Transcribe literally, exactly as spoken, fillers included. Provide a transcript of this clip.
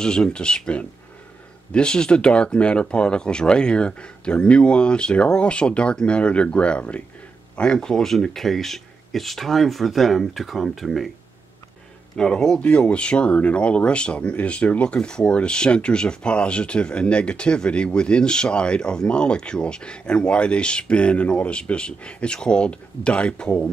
Them to spin. This is the dark matter particles right here. They're muons. They are also dark matter. They're gravity. I am closing the case. It's time for them to come to me. Now, the whole deal with CERN and all the rest of them is they're looking for the centers of positive and negativity within inside of molecules and why they spin and all this business. It's called dipole.